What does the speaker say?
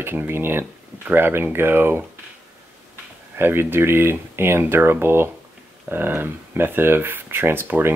Convenient, grab and go, heavy duty and durable method of transporting.